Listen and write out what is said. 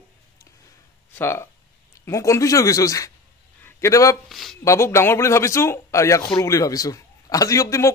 চা, মই কনফিউজ হৈ গৈছোঁ যে কেতিয়াবা বাবুক ডাঙৰ বুলি ভাবিছোঁ আৰু ইয়াক সৰু বুলি ভাবিছোঁ। আজি অব্দি মই।